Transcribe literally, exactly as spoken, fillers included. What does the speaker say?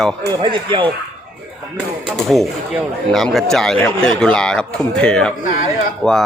เออไผ่ติดเกี่ยว โอ้โห น้ำกระจายเลยครับเตจุฬาครับทุ่มเทครับ ว่า